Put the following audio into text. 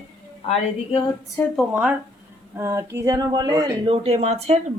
আর এদিকে হচ্ছে তোমার কি যেন বলে লোটে মাছের।